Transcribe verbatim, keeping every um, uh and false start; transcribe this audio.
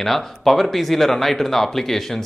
ஏன்னா பவர் பிசியில் ரன் ஆயிட்டு இருந்த அப்ளிகேஷன்ஸ்.